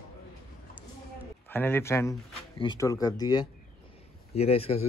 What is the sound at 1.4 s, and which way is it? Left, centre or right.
Speech, centre.